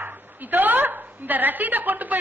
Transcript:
இதோ இந்த ரசீதை கொண்டு போய்.